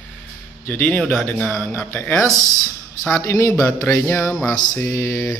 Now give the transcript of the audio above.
Jadi ini udah dengan ATS. Saat ini baterainya masih